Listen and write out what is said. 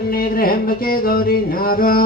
Tryambake Gauri.